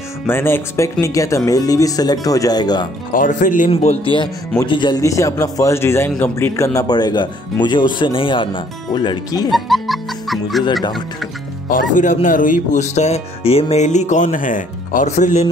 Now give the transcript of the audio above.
मैंने एक्सपेक्ट नहीं किया था मेरे लिए भी सेलेक्ट हो जाएगा। और फिर लिन बोलती है मुझे जल्दी से अपना first design complete करना पड़ेगा, मुझे उससे नहीं हारना। वो लड़की है, मुझे तो डाउट। और फिर अपना रूही पूछता है ये मेली कौन है? और फिर लिन।